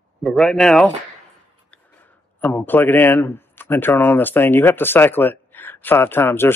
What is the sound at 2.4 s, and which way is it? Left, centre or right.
Speech, centre.